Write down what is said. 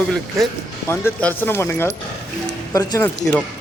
கோவிலுக்கு வந்து தரிசனம் பண்ணுங்கள், பிரச்சனை தீரும்.